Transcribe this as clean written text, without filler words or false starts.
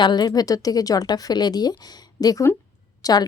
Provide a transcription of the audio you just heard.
চালের ভেতর থেকে জলটা ফেলে দিয়ে দেখুন চাল।